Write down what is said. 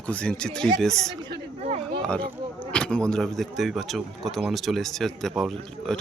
21 ইঞ্চি 3 base. আর বন্ধুরা, দেখতেই পাচ্ছ কত মানুষ চলে এসেছে। এটা।